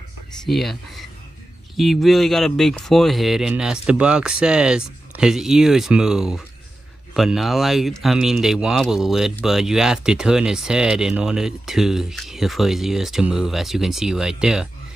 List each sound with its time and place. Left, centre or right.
0.5 s speech: centre